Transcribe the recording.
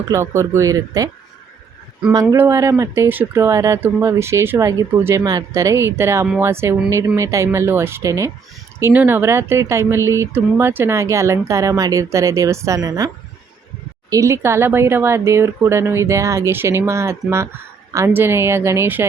ಕ್ಲಾಕ್ವರೆಗೂ ಇರುತ್ತೆ. ಮಂಗಳವಾರ ಮತ್ತು ಶುಕ್ರವಾರ ತುಂಬ ವಿಶೇಷವಾಗಿ ಪೂಜೆ ಮಾಡ್ತಾರೆ. ಈ ಥರ ಅಮಾವಾಸ್ಯೆ ಹುಣ್ಣಿಮೆ ಟೈಮಲ್ಲೂ ಅಷ್ಟೇ. ಇನ್ನು ನವರಾತ್ರಿ ಟೈಮಲ್ಲಿ ತುಂಬ ಚೆನ್ನಾಗಿ ಅಲಂಕಾರ ಮಾಡಿರ್ತಾರೆ ದೇವಸ್ಥಾನನ. ಇಲ್ಲಿ ಕಾಲಭೈರವ ದೇವರು ಕೂಡ ಇದೆ. ಹಾಗೆ ಶನಿ ಮಹಾತ್ಮ, ಆಂಜನೇಯ, ಗಣೇಶ.